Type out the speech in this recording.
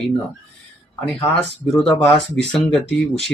आणि हा विरोधाभास, विसंगती उशीर.